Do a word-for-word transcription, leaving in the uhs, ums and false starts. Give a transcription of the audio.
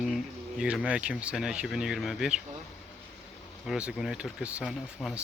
yirmi Ekim sene iki bin yirmi bir. Burası Güney Türkistan, Afganistan.